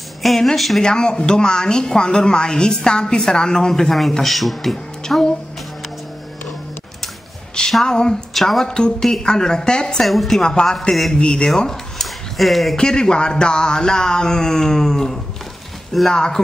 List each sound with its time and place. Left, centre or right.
0.2 s speech: centre
0.8 s speech: centre
4.2 s speech: centre
5.0 s speech: centre
7.8 s speech: centre
8.3 s speech: centre
8.6 s speech: centre
10.0 s speech: centre; by 11.5 s left
11.5 s speech: centre
12.4 s speech: centre
12.7 s speech: centre